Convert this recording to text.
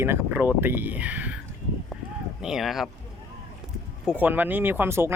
นะครับโรตี นี่นะครับ ผู้คนวันนี้มีความสุขนะ